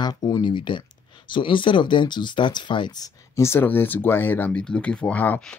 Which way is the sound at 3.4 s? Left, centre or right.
Left.